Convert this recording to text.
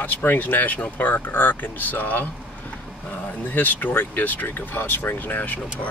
Hot Springs National Park, Arkansas, in the historic district of Hot Springs National Park.